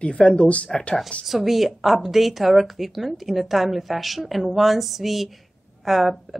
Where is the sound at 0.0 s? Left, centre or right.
Left.